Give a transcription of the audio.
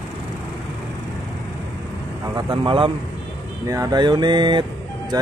Angkatan malam. Ini ada unit.